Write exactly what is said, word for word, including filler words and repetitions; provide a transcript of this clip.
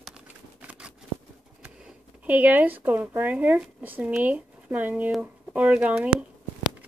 Hey guys, Golden Fire here. This is me with my new origami.